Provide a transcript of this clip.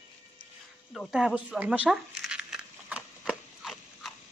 دقتها بصوا قرمشه.